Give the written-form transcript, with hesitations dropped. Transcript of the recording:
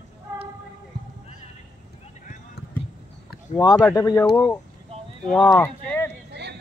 वहाँ बैठे भैया वो वहाँ।